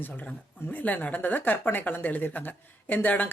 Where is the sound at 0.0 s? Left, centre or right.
Left.